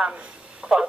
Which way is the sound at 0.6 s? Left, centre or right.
Right.